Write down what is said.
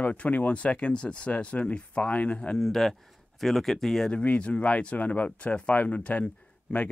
About 21 seconds, it's certainly fine. And if you look at the reads and writes, around about 510 MB.